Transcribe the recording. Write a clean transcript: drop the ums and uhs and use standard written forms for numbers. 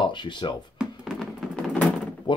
Parts yourself. What